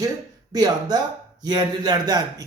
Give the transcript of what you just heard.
Bir anda yerlilerden.